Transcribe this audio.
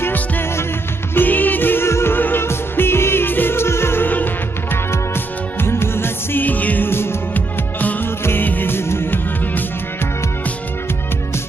You stay, need you, need you too. When will I see you again?